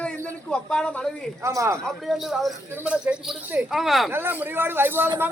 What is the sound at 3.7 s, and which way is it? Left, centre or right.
Speech, centre.